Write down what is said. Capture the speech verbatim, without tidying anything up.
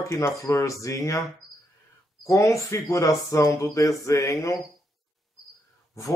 Aqui na florzinha, configuração do desenho. Vou